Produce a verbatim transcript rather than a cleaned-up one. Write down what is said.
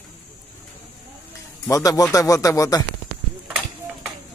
Bolte bolte bolte bolte.